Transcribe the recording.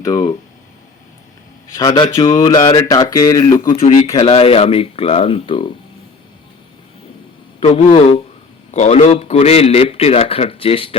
সাদা চুল আর টাকের লুকোচুরি খেলায় আমি ক্লান্ত, তবুও কলপ করে লেপ্টে রাখার চেষ্টা।